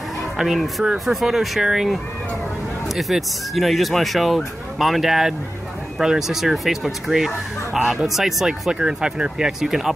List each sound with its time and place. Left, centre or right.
0.4 s speech: centre